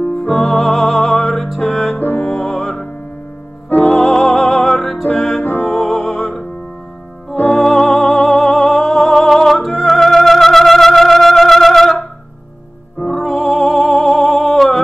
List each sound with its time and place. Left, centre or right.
0.1 s music: centre
2.0 s music: left
2.2 s music: centre
3.8 s music: centre
7.4 s music: centre
13.0 s music: centre